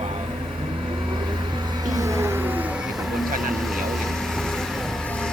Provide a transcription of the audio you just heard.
ไอ้ของเวอร์ชันนั้นมันเหนียวไง